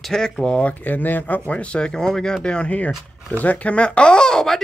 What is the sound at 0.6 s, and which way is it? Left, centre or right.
Speech, left.